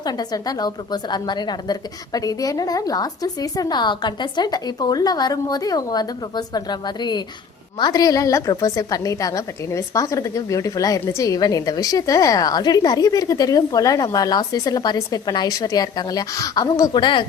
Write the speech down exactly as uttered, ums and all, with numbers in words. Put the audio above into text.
கண்டஸ்டண்ட்டாக love proposal அந்த மாதிரி நடந்திருக்கு. பட் இது என்னன்னா, last season contestant இப்போ உள்ள வரும்போது இவங்க வந்து ப்ரொபோஸ் பண்ணுற மாதிரி மாதிரி எல்லாம் எல்லாம் ப்ரொபோசல் பண்ணிட்டாங்க. பட் எனிவேஸ், பார்க்குறதுக்கு பியூட்டிஃபுல்லாக இருந்துச்சு. ஈவன் இந்த விஷயத்த ஆல்ரெடி நிறைய பேருக்கு தெரியும் போல. நம்ம லாஸ்ட் சீசனில் பார்ட்டிசிபேட் பண்ண ஐஸ்வர்யா இருக்காங்க இல்லையா, அவங்க கூட.